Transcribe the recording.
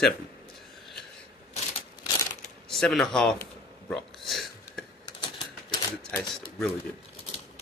7. 7.5 rocks. Because it tastes really good.